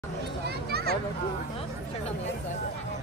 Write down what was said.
Turn on the inside.